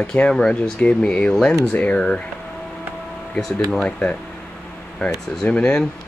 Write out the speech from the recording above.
My camera just gave me a lens error. I guess it didn't like that. Alright, so zooming in.